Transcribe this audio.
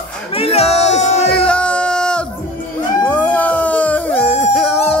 Yes, Milan! Hoi!